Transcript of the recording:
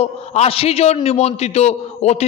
80 জন নিমন্ত্রিত অতিথি।